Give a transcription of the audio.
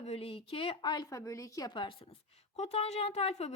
Bölü 2 alfa bölü 2 yaparsınız. Kotanjant alfa.